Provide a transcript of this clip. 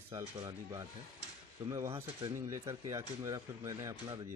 साल पुरानी बात है। तो मैं वहाँ से ट्रेनिंग लेकर के आके मेरा फिर मैंने अपना।